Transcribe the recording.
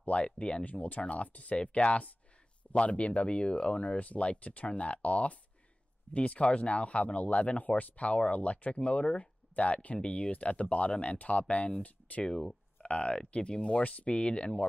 Light, the engine will turn off to save gas. A lot of BMW owners like to turn that off. These cars now have an 11 horsepower electric motor that can be used at the bottom and top end to give you more speed and more